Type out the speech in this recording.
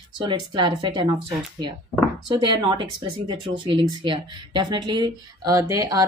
So let's clarify Ten of Swords here. So they are not expressing their true feelings here. Definitely they are.